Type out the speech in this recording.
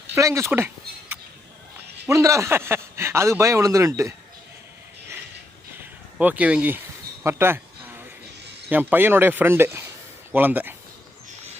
Flying kiss கூட விழுந்துடாத, அது பயம் விழுந்துருன்ட்டு. ஓகே வெங்கி, வரட்டேன். என் பையனுடைய ஃப்ரெண்டு குழந்தை.